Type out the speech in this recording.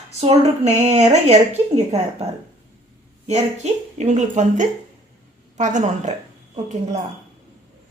ஷோல்டருக்கு நேராக இறக்கி இங்கே பாரு, இறக்கி இவங்களுக்கு வந்து 11.5. ஓகேங்களா?